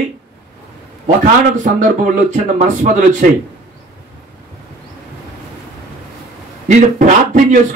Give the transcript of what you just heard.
ఒకానొక సందర్భంలో చిన్న మనస్పర్ధలు వచ్చాయి. నేను ప్రార్థన చేసుకు.